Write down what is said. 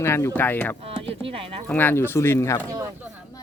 งานอยู่ไกลครับ อยู่ที่ไหนนะ ทำงานอยู่สุรินทร์ครับ โอ้ย